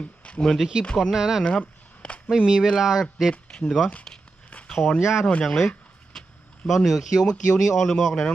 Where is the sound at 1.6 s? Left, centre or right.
Left.